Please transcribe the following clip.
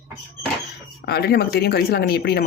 Already நமக்கு தெரியும் கரிசலாங்கண்ணி எப்படி நம்ம.